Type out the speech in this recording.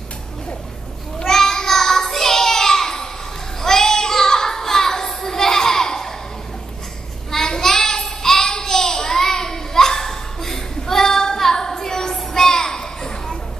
Buenos dias. We are from Spain. My name is Andy. Welcome to Spain.